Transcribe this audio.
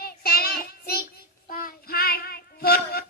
7, 6, 5, 4.